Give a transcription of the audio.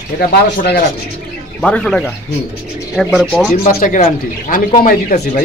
এটা 1200 টাকা রাখুন। 1200 টাকা? একবারে কম। ডিম বাচ্চা গ্যারান্টি, আমি কমাই দিতেছি ভাই।